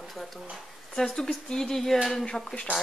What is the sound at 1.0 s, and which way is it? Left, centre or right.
Speech, centre.